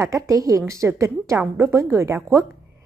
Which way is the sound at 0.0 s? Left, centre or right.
Right.